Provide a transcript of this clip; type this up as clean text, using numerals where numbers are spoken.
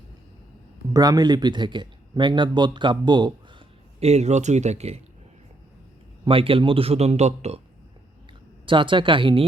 ব্রাহ্মী লিপি থেকে। মেঘনাদবধ কাব্য এর রচয়িতা কে? মাইকেল মধুসূদন দত্ত। চাচা কাহিনী।